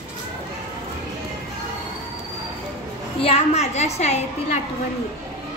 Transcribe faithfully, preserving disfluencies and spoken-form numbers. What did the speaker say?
या माझ्या शाळेतील आठवणी.